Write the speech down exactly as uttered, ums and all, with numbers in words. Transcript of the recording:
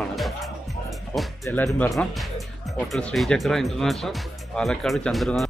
കേട്ടോ. അപ്പോൾ എല്ലാവരും വരണം. Hotel Sri Chakra international, Palakkad Chandranath.